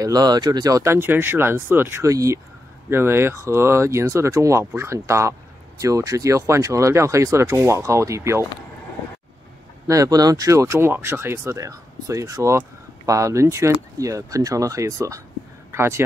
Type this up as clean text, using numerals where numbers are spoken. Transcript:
了这个叫单圈式蓝色的车衣，认为和银色的中网不是很搭，就直接换成了亮黑色的中网和奥迪标。那也不能只有中网是黑色的呀，所以说把轮圈也喷成了黑色，卡钳。